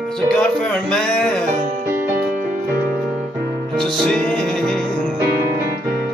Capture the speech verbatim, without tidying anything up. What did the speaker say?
As a God-fearing man, it's a sin.